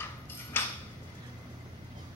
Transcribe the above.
(no speech)